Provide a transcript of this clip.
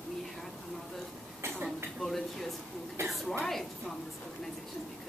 We had a lot of volunteers who can thrive from this organization because.